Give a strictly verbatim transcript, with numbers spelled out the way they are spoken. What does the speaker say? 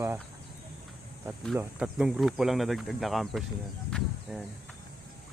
Tatlo. Tatlong grupo lang nadagdag na campers ngayon. Ayan.